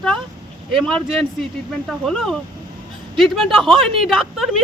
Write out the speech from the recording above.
Emergency ট্রিটমেন্টটা হলো, ট্রিটমেন্টটা হয়নি, ডাক্তার।